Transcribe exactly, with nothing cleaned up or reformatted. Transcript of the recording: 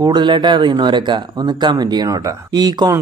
കൂടുതലായിട്ട് അറിയുന്നവരൊക്കെ ഒന്ന് കമന്റ് ചെയ്യണം കേട്ടോ. ഈ കോൺ.